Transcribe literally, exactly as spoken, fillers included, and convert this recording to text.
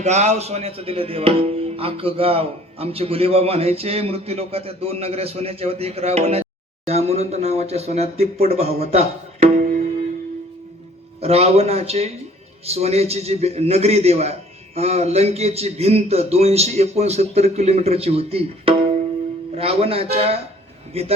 गाव सोन्याचं दिलं देवा, अख्खं गाव. आमचे गुलेबा म्हणायचे, मृत्यू लोकात दोन नगऱ्या सोन्याच्या होते, एक रावणा जामवंत नावाच्या सोन्यात तिप्पट भाव होता. रावणाचे सोन्याची जी भे- नगरी देवा, अं, लंकेची भिंत दोनशे एकोणसत्तर किलोमीटरची होती. रावणाच्या भिता.